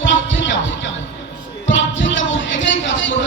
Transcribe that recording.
প্রার্থী কেমন, প্রার্থী কেমন, এটাই কাজ করবে।